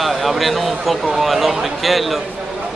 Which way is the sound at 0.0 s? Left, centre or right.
Centre.